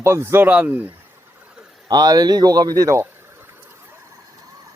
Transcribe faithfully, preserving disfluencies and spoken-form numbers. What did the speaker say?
Pansuran. Ah, liligo kami dito.